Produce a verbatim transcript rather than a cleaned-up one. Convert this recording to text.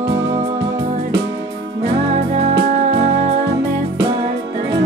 Nada me faltará.